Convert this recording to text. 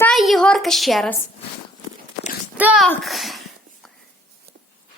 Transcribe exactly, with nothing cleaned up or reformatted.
Та Єгорка ще раз. Так.